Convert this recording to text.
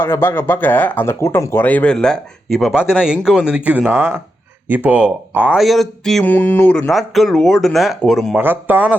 பார்க்க பார்க்க பார்க்க அந்த கூட்டம் குறையவே இல்லை. இப்போ பார்த்தீங்கன்னா எங்கே வந்து நிற்குதுன்னா, இப்போது 1300 நாட்கள் ஓடுன ஒரு மகத்தான.